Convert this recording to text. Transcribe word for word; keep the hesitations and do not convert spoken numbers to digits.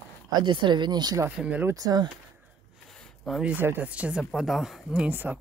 Haideți să revenim și la femeluță. V-am zis, uitați ce zăpada ninsă.